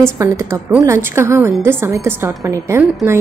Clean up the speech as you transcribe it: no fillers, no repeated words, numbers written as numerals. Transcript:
பண்ணதுக்கப்புறம் லஞ்சுக்காக வந்து சமைக்க ஸ்டார்ட் பண்ணிட்டேன். நான்.